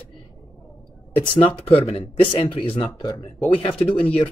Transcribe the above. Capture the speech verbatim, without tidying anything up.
It's not permanent. This entry is not permanent. What we have to do in year